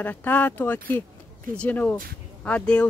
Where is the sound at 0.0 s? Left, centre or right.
Left.